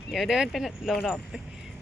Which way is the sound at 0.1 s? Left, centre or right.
Centre.